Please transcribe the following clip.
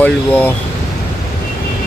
Volvo.